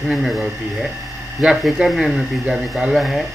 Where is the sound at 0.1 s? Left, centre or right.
Centre.